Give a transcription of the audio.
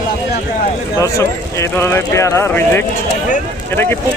দর্শক, এই ধরনের পেয়ারা রিজেক্ট, এটা কি?